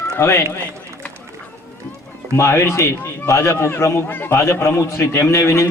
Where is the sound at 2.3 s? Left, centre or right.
Left.